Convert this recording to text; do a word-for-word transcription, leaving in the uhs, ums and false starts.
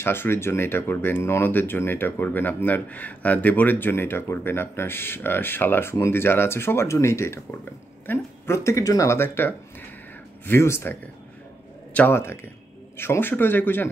শাশুড়ির জন্য এটা করবেন, ননদের জন্য এটা করবেন, আপনার দেবরের জন্য এটা করবেন, আপনার শালা সুমন্দি যারা আছে সবার জন্য এইটা এটা করবেন, তাই না? প্রত্যেকের জন্য আলাদা একটা ভিউজ থাকে, চাওয়া থাকে। সমস্যাটা হয়ে যায় কই জানেন?